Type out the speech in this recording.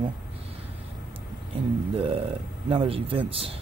And now there's events.